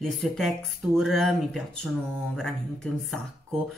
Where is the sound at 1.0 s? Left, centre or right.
Centre.